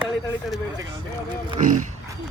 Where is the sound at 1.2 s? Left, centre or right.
Centre.